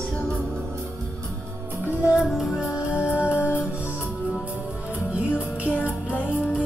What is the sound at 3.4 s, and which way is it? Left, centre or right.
Music, left.